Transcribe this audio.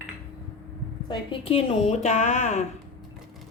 ใส่พริกขี้หนูจ้า